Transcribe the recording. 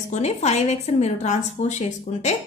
చేసుకొని 5xని మీరు ట్రాన్స్పోజ్ చేసుకుంటే.